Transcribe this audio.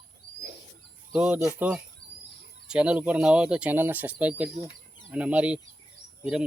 તો દોસ્તો, ચેનલ ઉપર ન હોય તો ચેનલને સબસ્ક્રાઈબ કરજો અને અમારી વિરમ.